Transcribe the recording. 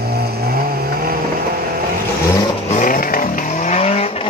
(no speech)